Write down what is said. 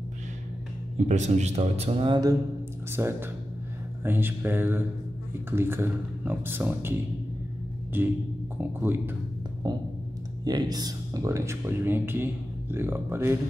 Impressão digital adicionada, certo? A gente pega e clica na opção aqui de concluído, tá bom? E é isso. Agora a gente pode vir aqui, desligar o aparelho.